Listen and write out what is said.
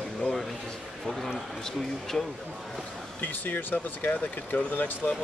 Ignore it and just focus on the school you chose. Do you see yourself as a guy that could go to the next level?